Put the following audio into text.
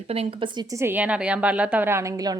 ഇപ്പോൾ നിങ്ങൾക്കിപ്പോൾ സ്റ്റിച്ച് ചെയ്യാൻ അറിയാൻ പാടില്ലാത്തവരാണെങ്കിലും.